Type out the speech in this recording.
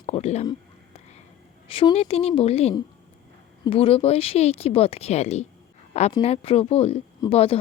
করলাম। শুনে তিনি বললেন, বুড়ো বয়সে এই কি বদখেয়ালি, আপনার প্রবল বদ।